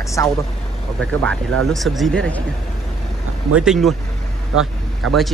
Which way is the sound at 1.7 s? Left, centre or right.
Centre.